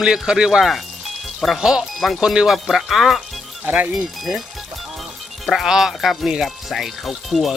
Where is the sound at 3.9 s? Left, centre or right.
Centre.